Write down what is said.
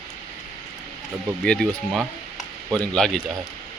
લગભગ 2 દિવસમાં ફ્લોરિંગ લાગી જાય.